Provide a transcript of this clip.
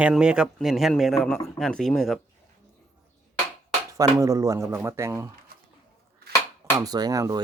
Handmade ครับเน้น handmade นะครับเนาะงานฝีมือครับ ฟันมือล้วนๆครับเรามาแต่ง ความสวยงามโดย